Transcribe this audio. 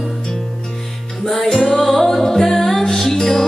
迷った日の。